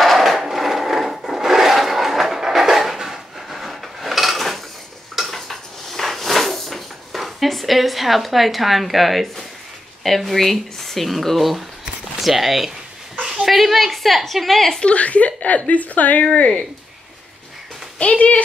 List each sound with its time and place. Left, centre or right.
0.0 s wood: centre
5.1 s dishes: centre
7.1 s a woman's voice: centre
14.8 s a woman's voice: left
17.9 s speech: left